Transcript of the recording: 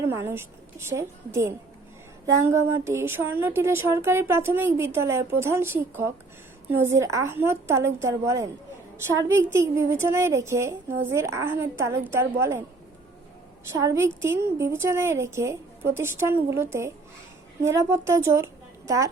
মানুষের দিন। রাঙ্গামাটি স্বর্ণটিলা সরকারি প্রাথমিক বিদ্যালয়ের প্রধান শিক্ষক নজির আহমদ তালুকদার বলেন, সার্বিক দিক বিবেচনায় রেখে নজির আহমেদ তালুকদার বলেন, সার্বিক দিন বিবেচনায় রেখে প্রতিষ্ঠানগুলোতে নিরাপত্তা জোরদার।